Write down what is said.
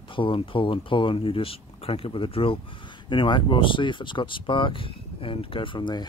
Pull and pull and pull, and you just crank it with a drill. Anyway, we'll see if it's got spark and go from there.